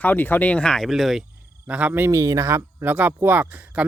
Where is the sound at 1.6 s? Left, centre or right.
Right.